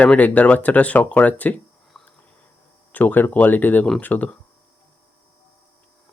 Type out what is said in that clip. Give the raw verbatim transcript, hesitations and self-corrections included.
আমি রেগদার বাচ্চাটা শখ করাচ্ছি, চোখের কোয়ালিটি দেখুন শুধু।